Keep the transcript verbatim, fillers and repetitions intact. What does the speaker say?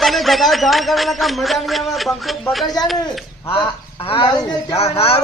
તમે જતા જવા કરો ને કાં મજા નહીં આવે, બંકો બગડ જાય ને. હા હા હા.